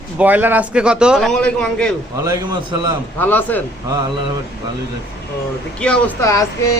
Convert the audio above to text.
Broiler আজকে কত? আসসালামু আলাইকুম আঙ্কেল। ওয়ালাইকুম আসসালাম। ভালো আছেন? হ্যাঁ, আল্লাহর রহমতে ভালোই যাচ্ছে। ও, তো কি অবস্থা আজকে?